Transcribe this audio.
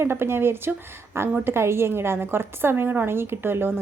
കണ്ടപ്പോൾ ഞാൻ വിചാരിച്ചു അങ്ങോട്ട് കഴുകി അങ്ങിടാന്ന്, കുറച്ച് സമയം കൂടെ ഉണങ്ങി കിട്ടുമല്ലോ എന്ന്.